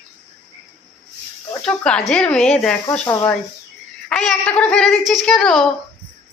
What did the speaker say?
কত কাজের মেয়ে দেখো সবাই। এই একটা করে ফেলে দিচ্ছিস কেন?